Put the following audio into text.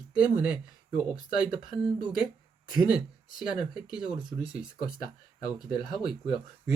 때문에 이 업사이드 판독에 드는 시간을 획기적으로 줄일 수 있을 것이다 라고 기대를 하고 있고요.